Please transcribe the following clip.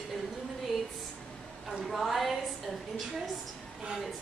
Illuminates a rise of interest and its